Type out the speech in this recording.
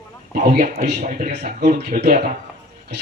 पाहूया, आयुष फायटर या संघाकडून खेळतोय आता.